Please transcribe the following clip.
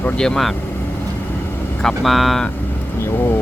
รถเยอะมาก ขับมานี่โอ้โห